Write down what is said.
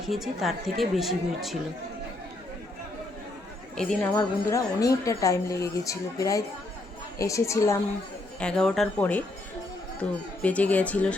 দেখিয়েছি তার থেকে বেশি ভিড় ছিল। এদিন আমার বন্ধুরা অনেকটা টাইম লেগে গেছিলো, প্রায় এসেছিলাম 11টার পরে, তো বেজে গিয়েছিল।